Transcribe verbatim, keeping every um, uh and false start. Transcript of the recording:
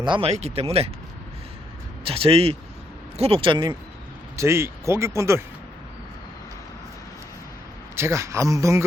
남아있기 때문에, 자, 저희 구독자님, 저희 고객분들, 제가 안 번 거.